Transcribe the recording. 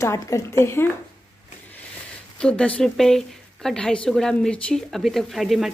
Start करते हैं। तो 10 रुपये का 250 ग्राम मिर्ची अभी तक फ्राइडे मार्केट।